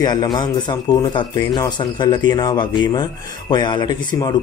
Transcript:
සියල්ලම අංග සම්පූර්ණ තත්ත්වයෙන් අවසන් කරලා තියෙනවා වගේම ඔයාලට කිසිම අඩු.